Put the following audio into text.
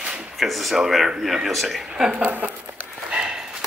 Because this elevator, you know, you'll see.